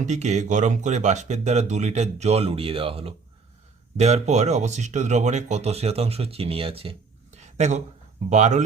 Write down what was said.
টিকে গরম করে বাষ্পের দ্বারা 2 লিটার জল উড়িয়ে দেওয়া হলো। দেওয়ার পর অবশিষ্ট দ্রবণে কত শতাংশ চিনি আছে? দেখো, 12।